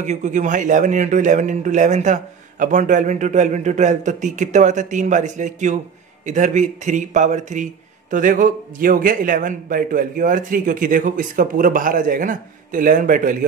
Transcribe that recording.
Cube, क्योंकि वहाँ 11 into 11 into 11 था, upon 12 into 12 into 12, तो कितने बार था, 3 बार, इसलिए क्यूब, इधर भी 3 पावर 3। तो देखो ये हो गया 11/12 की पावर 3, क्योंकि देखो इसका पूरा बाहर आ जाएगा ना, तो 11/12 की।